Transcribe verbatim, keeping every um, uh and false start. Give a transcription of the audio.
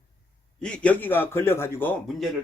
이 여기가 걸려 가지고 문제를.